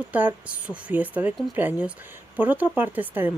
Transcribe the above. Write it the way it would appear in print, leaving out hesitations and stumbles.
Disfrutar su fiesta de cumpleaños. Por otra parte, estaremos.